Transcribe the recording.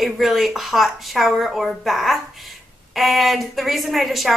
A really hot shower or bath. And the reason I just showered